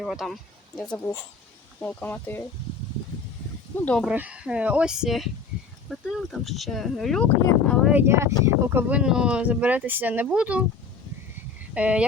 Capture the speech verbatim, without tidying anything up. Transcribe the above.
Його там, я забув, локомотиві. Ну добре, е, ось е, локомотив, там ще люк є, але я у кабину забиратися не буду. Е,